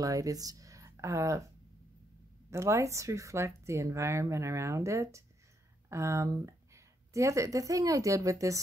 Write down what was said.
Light is the lights reflect the environment around it. The thing I did with this